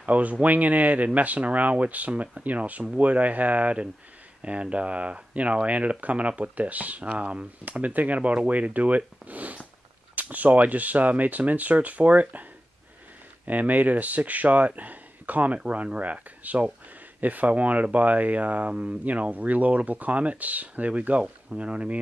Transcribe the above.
I was winging it and messing around with some, you know, some wood I had, and you know, I ended up coming up with this. I've been thinking about a way to do it, so I just made some inserts for it and made it a 6-shot Comet run rack. So if I wanted to buy, you know, reloadable Comets, there we go. You know what I mean?